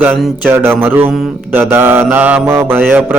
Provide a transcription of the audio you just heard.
च डमरुं ददानामभयप्रदम्।